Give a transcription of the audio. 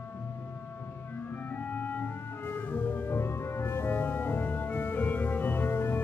(no speech)